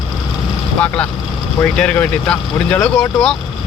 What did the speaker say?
பார்க்கலாம், போயிட்டே இருக்க வேண்டியது தான். முடிஞ்ச அளவுக்கு ஓட்டுவோம்.